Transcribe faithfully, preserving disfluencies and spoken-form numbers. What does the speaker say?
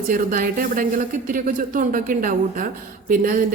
ചെറുതായിട്ട് എവിടെയെങ്കിലൊക്കെ ഇത്തിരിയൊക്കെ തൊണ്ടൊക്കെ ഉണ്ടാവും കേട്ടോ. പിന്നെ അതിന്റെ.